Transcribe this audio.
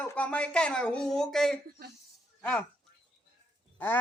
กล้องมาใกล้ๆ หน่อย โอ้โห ไกล อ้าว